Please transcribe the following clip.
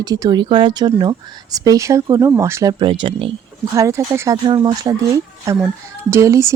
এটি তৈরি করার জন্য স্পেশাল কোনো মশলার প্রয়োজন নেই। ঘরে থাকা সাধারণ মশলা দিয়েই এমন।